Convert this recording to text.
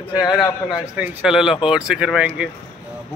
अच्छा यार, आपका नाश्ता इंशाल्लाह लाहौर से करवाएंगे।